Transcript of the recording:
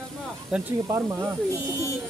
தன்ஷிங்க பாருமா.